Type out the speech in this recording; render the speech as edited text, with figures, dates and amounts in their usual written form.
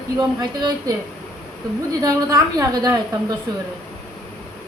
কিরম খাইতে খাইতে তো বুদ্ধি থাকলে তো আমি আগে দেখাইতাম দর্শকের।